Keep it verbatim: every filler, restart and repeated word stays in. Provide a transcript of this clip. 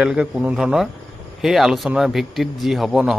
এতিয়ালৈকে কোনো ধৰণৰ সেই আলোচনাৰ ভিত্তিত যি হ'ব নহ'ব।